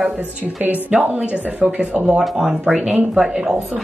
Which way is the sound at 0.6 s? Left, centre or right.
Right.